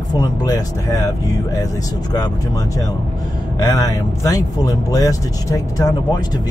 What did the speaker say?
Thankful and blessed to have you as a subscriber to my channel. And I am thankful and blessed that you take the time to watch the